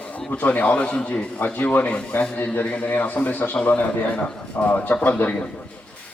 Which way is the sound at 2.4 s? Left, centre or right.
Left.